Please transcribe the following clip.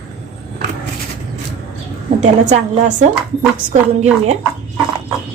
मग त्याला चांगलं असं मिक्स करून घेऊया.